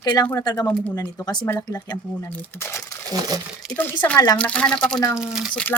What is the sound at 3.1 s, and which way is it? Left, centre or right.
Speech, right.